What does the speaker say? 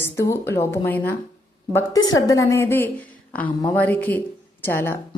వస్తువు లోపమైన భక్తి శ్రద్ధలు అనేది ఆ అమ్మవారికి చాలా.